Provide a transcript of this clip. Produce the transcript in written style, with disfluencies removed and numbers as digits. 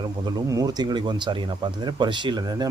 ಮೊದಲು 3 ತಿಂಗಳಿಗೆ ಒಂದು ಸಾರಿ ಏನಪ್ಪ ಅಂತಂದರೆ ಪರಿಶೀಲನೆ.